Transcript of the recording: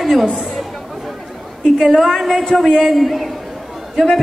Años y que lo han hecho bien. Yo me